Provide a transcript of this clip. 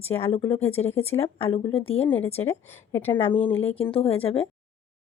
যে আলুগুলো ভেজে রেখেছিলাম আলুগুলো দিয়ে নেড়ে চেড়ে এটা নামিয়ে নিলেই কিন্তু হয়ে যাবে।